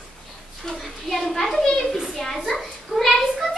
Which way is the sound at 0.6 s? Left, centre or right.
Centre.